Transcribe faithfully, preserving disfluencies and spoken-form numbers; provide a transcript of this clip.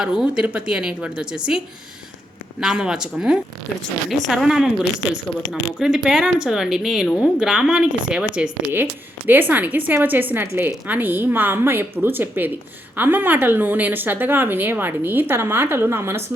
తిరుపతి అనేటువంటిది వచ్చేసి నామవాచకము. ఇక్కడ చూడండి, సర్వనామం గురించి తెలుసుకోబోతున్నాము. క్రింది పేరాను చదవండి. నేను గ్రామానికి సేవ చేస్తే దేశానికి సేవ చేసినట్లే అని మా అమ్మ ఎప్పుడూ చెప్పేది. అమ్మ మాటలను నేను శ్రద్ధగా వినేవాడిని. తన మాటలు నా మనసులో.